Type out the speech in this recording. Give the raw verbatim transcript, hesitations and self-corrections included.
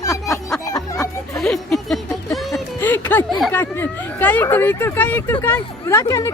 Kay, kay, kay İlknur, İlknur, kay İlknur, kay. Bırak kendini.